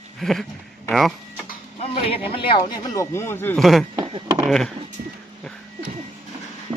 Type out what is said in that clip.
เอา มันไม่ได้เฮ็ดให้มันแล้วนี่มันหลวกหูซื่อ เออ